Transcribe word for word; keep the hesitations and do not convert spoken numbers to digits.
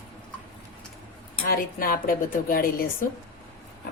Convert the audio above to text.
આ રીતના આપણે બધું ગાળી લેશું.